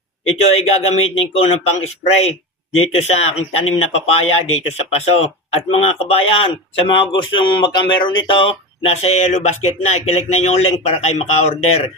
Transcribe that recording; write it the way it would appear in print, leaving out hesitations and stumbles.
Ito ay gagamitin ko ng pang-spray dito sa aking tanim na papaya dito sa paso. At mga kabayan, sa mga gustong magkameron nito, nasa yellow basket na, i-click na yung link para kayo maka-order.